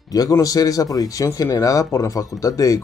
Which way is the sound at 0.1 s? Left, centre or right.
Left.